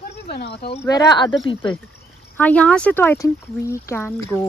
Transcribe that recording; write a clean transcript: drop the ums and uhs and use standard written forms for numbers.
Where are other people? हाँ, यहाँ से तो I think we can go.